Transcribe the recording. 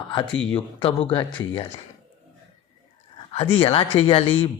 అతి యుక్తముగా చెయ్యాలి. అది ఎలా చెయ్యాలి?